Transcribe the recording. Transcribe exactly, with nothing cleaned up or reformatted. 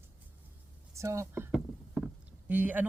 So, i-ano.